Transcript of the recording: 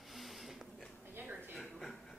A year or two.